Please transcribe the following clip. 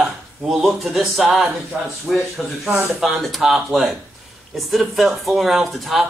We'll look to this side and then try to switch because we're trying to find the top leg. Instead of fooling around with the top